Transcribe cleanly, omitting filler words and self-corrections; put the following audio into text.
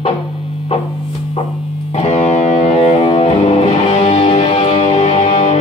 (no speech)